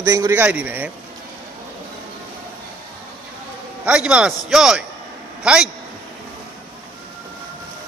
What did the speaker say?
でんぐり返りね。はい、行きます。よーい。はい。